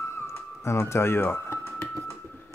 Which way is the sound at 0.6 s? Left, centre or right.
Left.